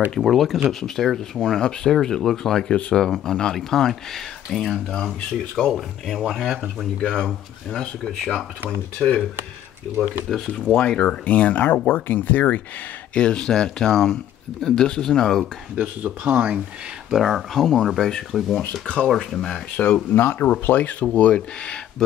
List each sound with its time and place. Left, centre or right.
0.2 s speech: centre
7.0 s speech: centre
10.3 s speech: centre
10.8 s speech: centre
11.1 s speech: left
13.1 s speech: centre
16.0 s speech: right
17.1 s speech: centre
19.8 s speech: left
20.2 s speech: left
21.1 s speech: left